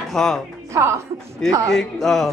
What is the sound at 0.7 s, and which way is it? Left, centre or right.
Speech, right.